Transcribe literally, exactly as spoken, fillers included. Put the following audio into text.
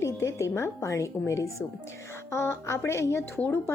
રીતે તેમાં પાણી ઉમેરીશું. આપણે અહીંયા થોડું.